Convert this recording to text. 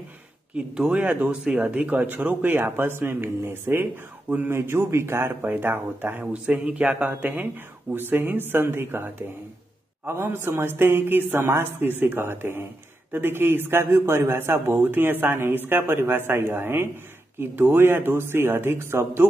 कि दो या दो से अधिक अक्षरों के आपस में मिलने से उनमें जो विकार पैदा होता है उसे ही क्या कहते हैं, उसे ही संधि कहते हैं। अब हम समझते हैं कि समास किसे कहते हैं। तो देखिए, इसका भी परिभाषा बहुत ही आसान है। इसका परिभाषा यह है कि दो या दो से अधिक शब्दों।